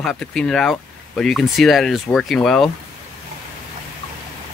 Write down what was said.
Have to clean it out, but you can see that it is working well.